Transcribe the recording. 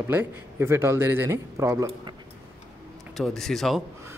Supply if at all there is any problem. So this is how.